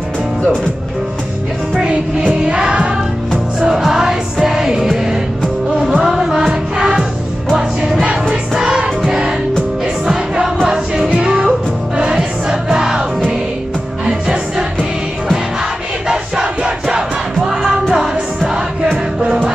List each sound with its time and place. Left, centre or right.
1.9 s music: right
3.6 s music: centre
6.3 s music: right
12.7 s music: centre
14.0 s music: centre
16.1 s crowd: centre
19.1 s music: centre